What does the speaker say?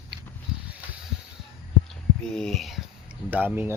Kape. Ang daming.